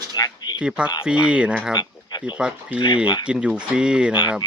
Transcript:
ที่พักฟรีนะครับ ที่พักฟรีกินอยู่ฟรีนะครับ